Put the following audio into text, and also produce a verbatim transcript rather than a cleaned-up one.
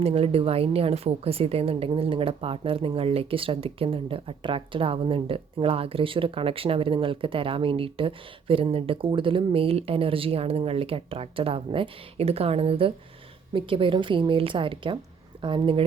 നിങ്ങൾ ഡിവൈനെയാണ് ഫോക്കസ് ചെയ്തതെന്നുണ്ടെങ്കിൽ നിങ്ങളുടെ പാർട്ട്ണർ നിങ്ങളിലേക്ക് ശ്രദ്ധിക്കുന്നുണ്ട്, അട്രാക്റ്റഡ് ആവുന്നുണ്ട്. നിങ്ങൾ ആഗ്രഹിച്ചൊരു കണക്ഷൻ അവർ നിങ്ങൾക്ക് തരാൻ വേണ്ടിയിട്ട് വരുന്നുണ്ട്. കൂടുതലും മെയിൽ എനർജിയാണ് നിങ്ങളിലേക്ക് അട്രാക്റ്റഡ് ആവുന്നത്. ഇത് കാണുന്നത് മിക്ക പേരും ഫീമെയിൽസ് ആയിരിക്കാം. ആൻഡ് നിങ്ങളുടെ.